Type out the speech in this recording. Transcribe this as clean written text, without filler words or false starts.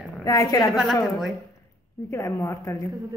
Dai, che la parlate voi. Michela è morta lì.